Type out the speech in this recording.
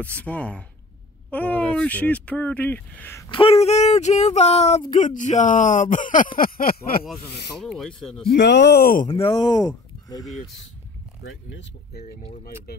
It's small. Oh, she's pretty. Put her there, J-Bob. Good job. Well, it wasn't a total waste in the No, no. Maybe it's right in this area more. It might have been.